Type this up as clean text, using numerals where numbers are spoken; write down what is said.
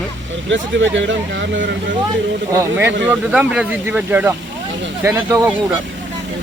ஒரு பிரசித்தி பெற்ற இடம் காரைநகர்ன்றது இப்படி ரோடு. மேற்கு ரோட்டு தான் பிரசித்தி பெற்ற இடம். ஜனத்தொகை கூட.